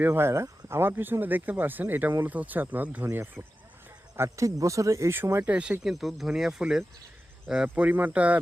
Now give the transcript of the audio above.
প্রিয় ভাইয়েরা, আমার পিছনে দেখতে পাচ্ছেন এটা মূলত হচ্ছে আপনার ধনিয়া ফুল। আর ঠিক বছরের এই সময়টা এসে কিন্তু ধনিয়া ফুলের পরিমাণটা